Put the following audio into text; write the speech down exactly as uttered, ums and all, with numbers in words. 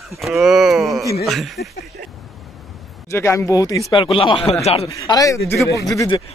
সূর্যকে আমি বহুত ইন্সপায়ার করলাম। যার আরে যদি যদি।